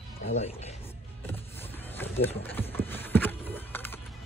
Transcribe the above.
I like. So this one.